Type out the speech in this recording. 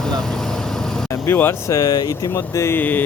আল্লাহ হাফিজ। Viewers, ইতিমধ্যেই।